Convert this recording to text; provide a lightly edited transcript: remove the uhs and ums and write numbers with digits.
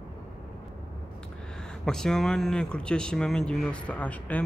Максимальный крутящий момент 90 HM.